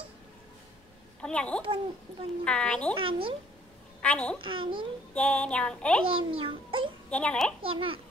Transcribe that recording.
본명이 아닌 아닌 예명을 예명을. 예명.